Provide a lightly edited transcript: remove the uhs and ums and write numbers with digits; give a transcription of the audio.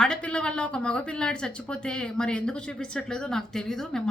ఆడపిల్ల వల్ల ఒక మగపిల్లాడు చచ్చిపోతే మరి ఎందుకు చూపించట్లేదో నాకు తెలీదు. మిమ్మల్ని.